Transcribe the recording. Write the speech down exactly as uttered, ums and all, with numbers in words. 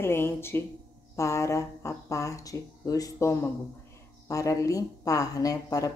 Excelente para a parte do estômago, para limpar, né? Para